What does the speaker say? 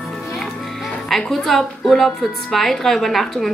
Ein kurzer Urlaub für 2, 3 Übernachtungen.